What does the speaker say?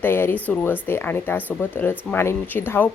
तयारी सुरू असते आणि त्यासोबतच मानिनीची धाव.